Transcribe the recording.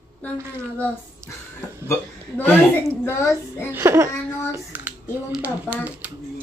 No, no, no, dos. Dos hermanos y un papá.